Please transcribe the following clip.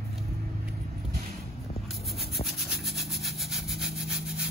(no speech)